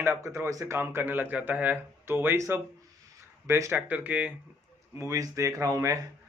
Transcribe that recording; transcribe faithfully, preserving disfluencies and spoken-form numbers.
आपकी तरह वैसे काम करने लग जाता है। तो वही सब बेस्ट एक्टर के मूवीज़ देख रहा हूँ मैं।